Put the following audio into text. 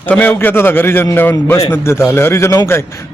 તમે એવું કહેતા હતા કે હરિજનને બસ નથી દેતા, એટલે હરિજન હું કાંઈ.